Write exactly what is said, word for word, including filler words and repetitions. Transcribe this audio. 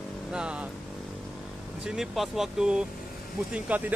Nah, di sini pas waktu Musinka tidak.